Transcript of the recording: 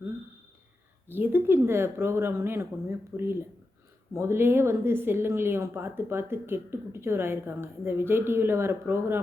எதுக்கு இந்த ப்ரோக்ராம்னு எனக்கு ஒன்றுமே புரியல. முதலே வந்து செல்லுங்களையும் பார்த்து பார்த்து கெட்டு குட்டிச்சோறு ஆயிருக்காங்க. இந்த விஜய் டிவியில் வர ப்ரோக்ராம்.